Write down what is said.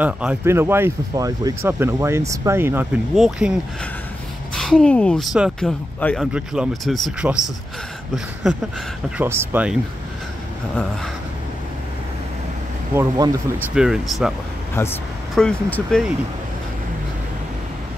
I've been away for 5 weeks. I've been away in Spain. I've been walking circa 800 kilometres across Spain. What a wonderful experience that has proven to be.